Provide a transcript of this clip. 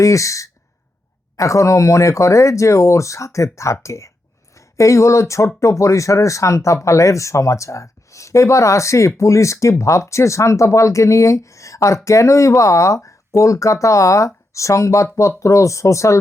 Police এখনও মনে করে যে ওর সাথে থাকে। এই হলো ছোট্ট পরিসরে শান্তা পালের সমাচার। এবার আসি পুলিশ কি ভাবছে শান্তা পালকে নিয়ে, আর কেনই বা কলকাতা সংবাদপত্র, সোশ্যাল